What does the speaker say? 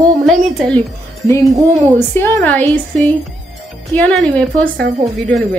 Let me tell you, ni ngumu, sio rahisi. Kiona nimepost hapo video.